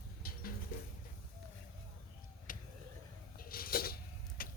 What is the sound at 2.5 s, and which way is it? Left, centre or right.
Vehicle, left.